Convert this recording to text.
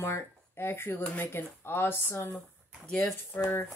Actually would make an awesome gift for